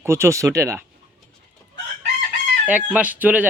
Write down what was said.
কুচো ছুটে না, এক মাস চলে যায়।